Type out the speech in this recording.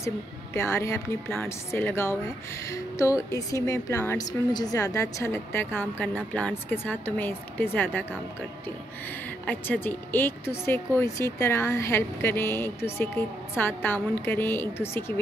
से प्यार है, अपने प्लांट्स से लगाव है, तो इसी में प्लांट्स में मुझे ज़्यादा अच्छा लगता है काम करना प्लांट्स के साथ, तो मैं इस पे ज़्यादा काम करती हूँ। अच्छा जी, एक दूसरे को इसी तरह हेल्प करें, एक दूसरे के साथ तआवुन करें, एक दूसरे की।